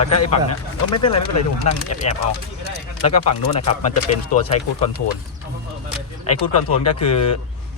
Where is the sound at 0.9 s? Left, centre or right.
Centre.